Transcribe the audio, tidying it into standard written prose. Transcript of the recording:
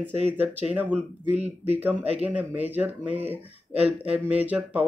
Say that China will become again a major power.